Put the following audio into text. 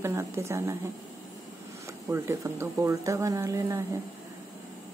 बनाते जाना है। उल्टे फंदों को उल्टा बना लेना है।